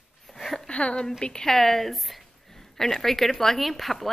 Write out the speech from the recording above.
Because I'm not very good at vlogging in public.